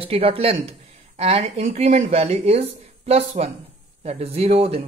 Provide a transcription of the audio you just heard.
st.length, and increment value is plus 1, that is 0, then